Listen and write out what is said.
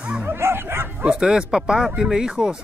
¿Usted es papá? ¿Tiene hijos?